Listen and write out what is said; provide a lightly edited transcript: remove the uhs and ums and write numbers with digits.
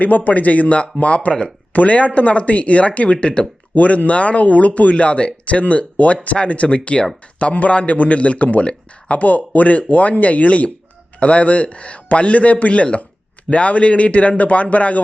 അടിമപ്പണി ചെയ്യുന്ന മാപ്രകൾ പുലയാട്ട് നടത്തി ഇറക്കി വിട്ടിട്ടും ഒരു നാണവും ഉളുപ്പും ഇല്ലാതെ ചെന്ന് ഓച്ചാനിച്ച് നിൽക്കുകയാണ് തമ്പ്രാന്റെ മുന്നിൽ നിൽക്കും പോലെ. അപ്പോൾ ഒരു ഓഞ്ഞ ഇളിയും, അതായത് പല്ല് തേപ്പില്ലല്ലോ, രാവിലെ എണീറ്റ് രണ്ട് പാൻപരാഗ്.